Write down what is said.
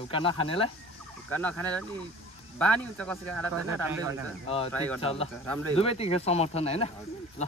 हुक्का नखानेलाई? हुक्का नखानेलाई नि बानी हुन्छ कसैको आदत होइन, राम्रै हुन्छ। ठिक छ, ल। राम्रै। दुवैतिरको समर्थन होइन। ल।